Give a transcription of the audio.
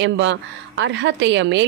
ಎಂಬ ಅರ್ಹತೆಯ ಮೇಲೆ.